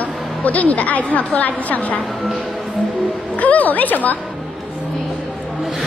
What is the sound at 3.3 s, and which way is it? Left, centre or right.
Speech, left.